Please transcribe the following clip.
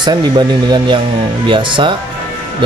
Dibanding dengan yang biasa.